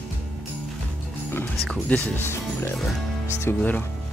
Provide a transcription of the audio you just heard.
That's cool. This is whatever. It's too little.